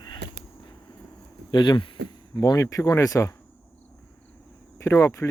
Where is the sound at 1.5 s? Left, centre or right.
Left.